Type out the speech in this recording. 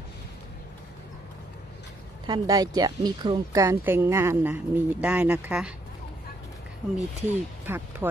ท่านใดจะมีโครงการแต่งงานนะมีได้นะคะ มีที่พักผ่อน